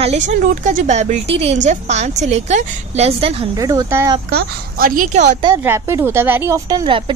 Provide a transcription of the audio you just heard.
Inhalation root का जो bioavailability range है 5 से लेकर लेस देन 100 होता है आपका। और ये क्या होता है, रैपिड होता है, very often rapid.